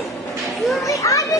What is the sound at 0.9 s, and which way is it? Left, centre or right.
Children playing, left.